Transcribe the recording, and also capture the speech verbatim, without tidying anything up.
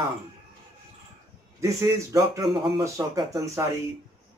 This is Doctor Muhammad Shaukat Ansari.